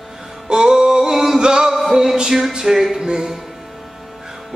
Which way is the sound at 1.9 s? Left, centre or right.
Centre.